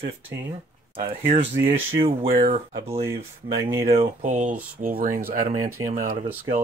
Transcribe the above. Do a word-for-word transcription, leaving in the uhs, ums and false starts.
fifteen. Uh, here's the issue where I believe Magneto pulls Wolverine's adamantium out of his skeleton.